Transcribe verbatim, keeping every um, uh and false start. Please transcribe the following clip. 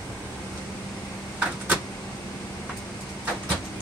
(no speech)